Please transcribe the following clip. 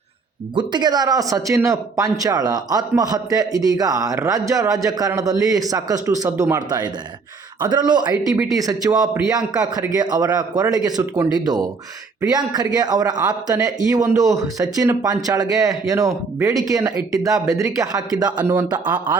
ಗುತ್ತಿಗೆದಾರ ಸಚಿನ್ ಪಾಂಚಾಳ್ ಆತ್ಮಹತ್ಯೆ ಇದೀಗ ರಾಜ್ಯ ರಾಜಕಾರಣದಲ್ಲಿ ಸಾಕಷ್ಟು ಸದ್ದು ಮಾಡ್ತಾ ಇದೆ. ಅದರಲ್ಲೂ IT BT ಸಚಿವ ಪ್ರಿಯಾಂಕ್ ಖರ್ಗೆ ಅವರ ಕೊರಳಿಗೆ ಸುತ್ತಕೊಂಡಿದ್ದು, ಪ್ರಿಯಾಂಕ್ ಖರ್ಗೆ ಅವರ ಆಪ್ತನೇ ಈ ಒಂದು ಸಚಿನ್ ಪಾಂಚಾಳ್ಗೆ ಏನು ಬೇಡಿಕೆಯನ್ನು ಇಟ್ಟಿದ್ದ, ಬೆದರಿಕೆ ಹಾಕಿದ್ದ ಅನ್ನುವಂಥ ಆ.